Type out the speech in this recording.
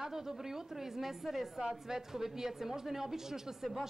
Nado, dobro jutro iz mesare sa Cvetkove pijace. Možda je neobično što se baš